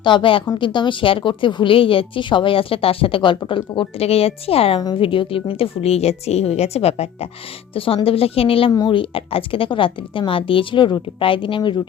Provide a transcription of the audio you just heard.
তবে এখন কিন্তু আমি শেয়ার করতে ভুলেই যাচ্ছি, সবাই আসলে তার সাথে গল্প টল্প করতে লেগে যাচ্ছি আর আমি ভিডিও ক্লিপ নিতে ভুলেই যাচ্ছি, এই হয়ে গেছে ব্যাপারটা। তো সন্ধ্যাবেলা খেয়ে নিলাম মুড়ি। আর আজকে দেখো রাত্রিতে মা দিয়েছিল রুটি। প্রায় দিন আমি রুটি